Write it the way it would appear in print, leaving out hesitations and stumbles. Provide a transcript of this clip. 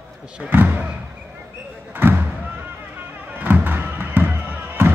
Teşekkürler.